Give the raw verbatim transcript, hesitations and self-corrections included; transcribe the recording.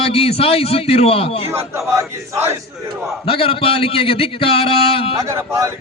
ಸಾಯಿಸುತ್ತಿರುವ ನಗರ ಪಾಲಿಕೆಗೆ ಧಿಕ್ಕಾರ.